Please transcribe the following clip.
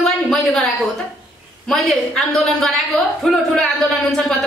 नि मैले गराएको हो त, मैले आन्दोलन गराएको हो। ठुलो ठुलो आन्दोलन हुन्छन्।